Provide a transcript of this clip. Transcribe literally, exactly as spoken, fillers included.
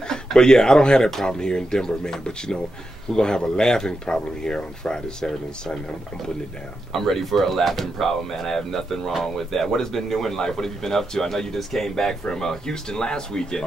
But yeah, I don't have that problem here in Denver, man. But you know, we're gonna have a laughing problem here on Friday, Saturday, and Sunday. I'm, I'm putting it down. I'm ready for a laughing problem, man. I have nothing wrong with that. What has been new in life? What have you been up to? I know you just came back from uh, Houston last weekend.